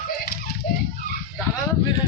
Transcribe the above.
দাদা।